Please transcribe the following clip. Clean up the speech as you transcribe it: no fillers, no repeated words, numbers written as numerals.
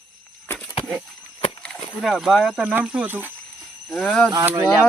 ઓલા બા હતા, નામ શું હતું? આનો.